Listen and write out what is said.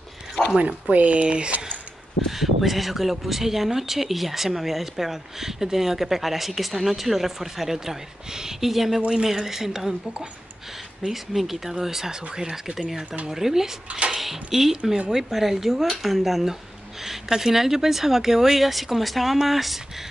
Bueno, pues eso, que lo puse ya anoche y ya se me había despegado. Lo he tenido que pegar, así que esta noche lo reforzaré otra vez. Y ya me voy, me he adecentado un poco. ¿Veis? Me he quitado esas ojeras que tenía tan horribles. Y me voy para el yoga andando. Que al final yo pensaba que hoy, así como estaba más